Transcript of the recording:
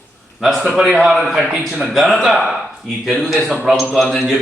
నష్టపరిహారం కట్టించిన ఘనత ఈ తెలుగుదేశం ప్రభుత్వాన్ని అని చెప్పి.